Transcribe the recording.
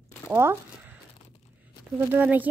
Ó. Tô vendo aqui.